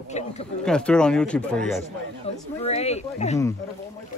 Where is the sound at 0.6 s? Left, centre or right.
Centre.